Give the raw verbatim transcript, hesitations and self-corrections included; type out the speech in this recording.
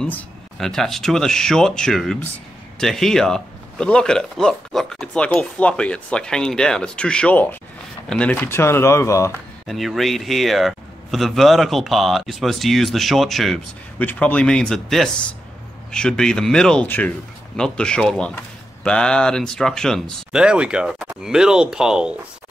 And attach two of the short tubes to here. But look at it, look, look, it's like all floppy, it's like hanging down, it's too short. And then if you turn it over and you read here, for the vertical part, you're supposed to use the short tubes, which probably means that this should be the middle tube, not the short one. Bad instructions. There we go, middle poles.